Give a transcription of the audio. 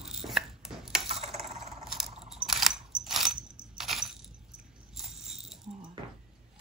What?